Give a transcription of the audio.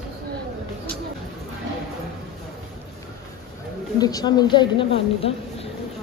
Rickshaw मिल जाएगी ना बहन?